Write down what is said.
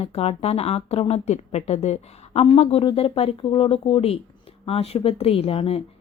കാട്ടാന ആക്രമണത്തിൽപ്പെട്ടത്. അമ്മ ഗുരുതര പരിക്കുകളോടുകൂടി ആശുപത്രിയിലാണ്.